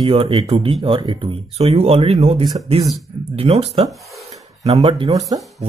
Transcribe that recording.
Or A to D or A to E. So you already know this denotes the number denotes the